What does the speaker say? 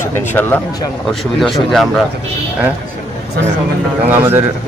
ইনশাল্লাহ ওর সুবিধা অসুবিধা আমরা, হ্যাঁ, এবং আমাদের।